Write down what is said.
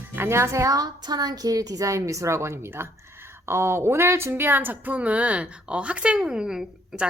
안녕하세요. 천안 길 디자인 미술학원입니다. 오늘 준비한 작품은 학생